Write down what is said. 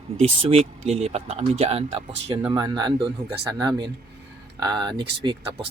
This week, lilipat na kami dyan. Tapos yun naman na andun, hugasan namin. Next week, tapos.